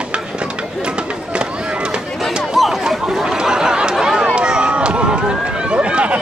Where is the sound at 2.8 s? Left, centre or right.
Centre.